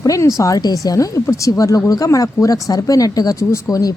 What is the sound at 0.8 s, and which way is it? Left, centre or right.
Speech, left.